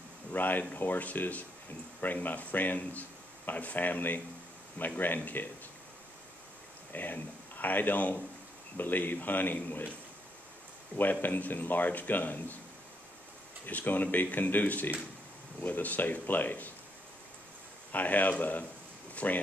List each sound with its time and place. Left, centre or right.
0.3 s speech: left
6.9 s speech: left
11.0 s speech: left
13.7 s speech: left
17.9 s speech: left